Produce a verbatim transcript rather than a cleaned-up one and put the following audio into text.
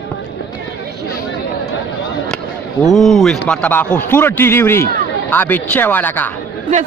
ओ इस मर्तबा खूबसूरत डिलीवरी आबिद वाला का।